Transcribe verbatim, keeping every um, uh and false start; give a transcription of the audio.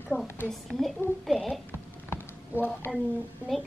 Got this little bit what um makes.